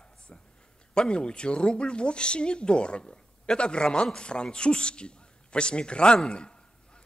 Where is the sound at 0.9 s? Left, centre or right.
Centre.